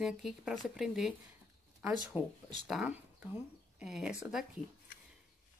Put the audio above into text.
Aqui pra você prender as roupas, tá? Então, é essa daqui.